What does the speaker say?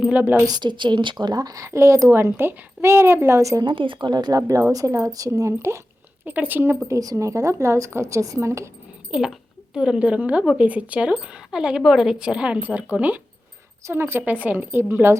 ఇందులో blouse stitch చేయించుకోవాలా, లేదు అంటే వేరే బ్లౌజ్ ఏమైనా తీసుకోవాలా. ఇట్లా బ్లౌజ్ ఎలా వచ్చింది అంటే ఇక్కడ చిన్న బుటీస్ ఉన్నాయి కదా, బ్లౌజ్కి వచ్చేసి మనకి ఇలా దూరం దూరంగా బుటీస్ ఇచ్చారు, అలాగే బోర్డర్ ఇచ్చారు హ్యాండ్స్ వర్క్ని. సో నాకు చెప్పేసేయండి ఈ బ్లౌజ్.